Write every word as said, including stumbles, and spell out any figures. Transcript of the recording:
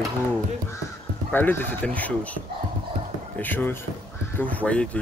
Vous parler de certaines choses, des choses que vous voyez.